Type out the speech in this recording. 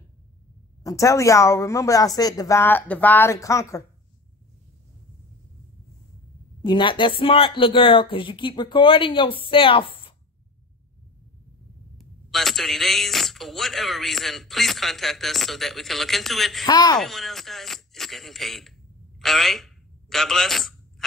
I'm telling y'all, remember I said divide, divide and conquer. You're not that smart, little girl, because you keep recording yourself. Last 30 days, for whatever reason, please contact us so that we can look into it. How? Everyone else, guys, is getting paid. All right? God bless.